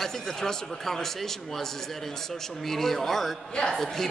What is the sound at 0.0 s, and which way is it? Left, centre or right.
A woman's voice, centre.